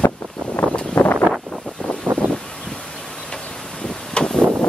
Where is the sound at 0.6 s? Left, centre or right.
Left.